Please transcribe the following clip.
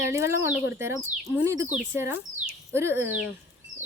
ചെളിവെള്ളം കൊണ്ട് കൊടുത്തരാം. മുനി ഇത് കുടിച്ചേരാം ഒരു.